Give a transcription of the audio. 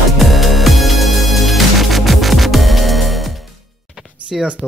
Sziasztok!